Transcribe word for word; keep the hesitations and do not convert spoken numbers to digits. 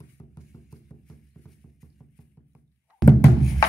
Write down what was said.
(no speech)